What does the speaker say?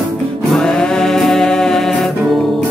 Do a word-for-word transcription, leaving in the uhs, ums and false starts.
Huevo.